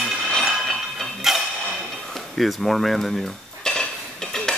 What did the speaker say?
He is more man than you.